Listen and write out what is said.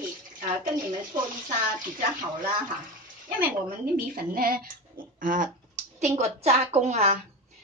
跟你們說一下比較好啦哈，因為我們的米粉呢，經過加工啊。